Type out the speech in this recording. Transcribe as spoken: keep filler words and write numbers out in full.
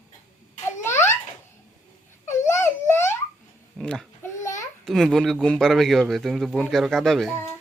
না, তুমি বোনকে ঘুম পাড়াবে কিভাবে? তুমি তো বোনকে আরো কাঁদাবে।